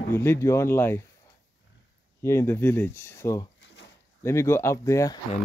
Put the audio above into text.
You lead your own life here in the village. So let me go up there and